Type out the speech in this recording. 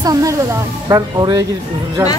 İnsanları da dahil. Ben oraya gidip üzüleceğim.